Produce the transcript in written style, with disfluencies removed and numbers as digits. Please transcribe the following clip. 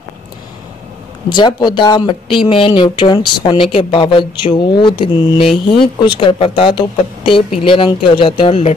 जब पौधा मिट्टी में न्यूट्रिएंट्स होने के बावजूद नहीं कुछ कर पाता तो पत्ते पीले रंग के हो जाते हैं और।